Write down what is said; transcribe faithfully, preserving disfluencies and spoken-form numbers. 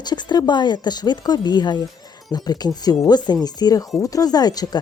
Зайчик стрибає та швидко бігає. Наприкінці осені сіре хутро зайчика.